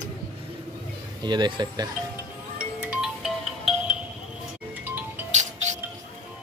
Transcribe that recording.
ये देख सकते हैं।